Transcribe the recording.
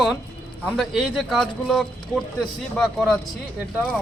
আমরা এই যে কাজগুলো করতেছি বা করাচ্ছি, এটাও।